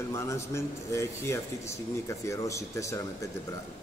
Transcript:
Management έχει αυτή τη στιγμή καθιερώσει 4 με 5